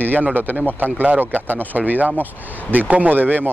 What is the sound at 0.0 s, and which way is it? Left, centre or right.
Speech, right.